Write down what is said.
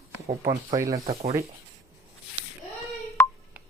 Open file ಅಂತ ಕೊಡಿ.